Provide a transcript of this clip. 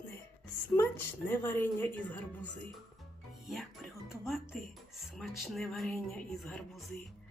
Смачне варення із гарбузи. Як приготувати смачне варення із гарбузи?